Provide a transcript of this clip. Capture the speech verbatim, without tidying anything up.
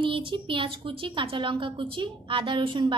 নিয়েছি পেঁয়াজ কুচি, কাঁচা লঙ্কা কুচি, আদা রসুন।